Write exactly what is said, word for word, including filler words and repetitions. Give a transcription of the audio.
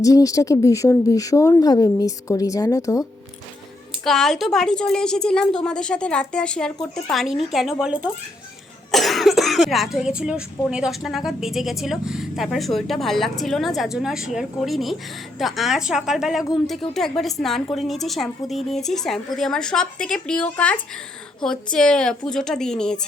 জিনিসটাকে ভীষণ ভীষণভাবে মিস করি, জানো তো। কাল তো বাড়ি চলে এসেছিলাম, তোমাদের সাথে রাতে আর শেয়ার করতে পারিনি, কেন বলো তো? রাত হয়ে গেছিলো, পৌনে দশটা নাগাদ বেজে গেছিলো, তারপরে শরীরটা ভাল লাগছিলো না, যার জন্য আর শেয়ার করিনি। তো আজ সকালবেলা ঘুম থেকে উঠে একবারে স্নান করে নিয়েছি, শ্যাম্পু দিয়ে নিয়েছি। শ্যাম্পু দিয়ে আমার সব থেকে প্রিয় কাজ হচ্ছে পুজোটা দিয়ে নিয়েছি।